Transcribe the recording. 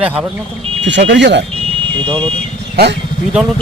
হাবের মতন। কি সরকারি জায়গা? পিডব্লিউডি। হ্যাঁ। পিডব্লিউডি।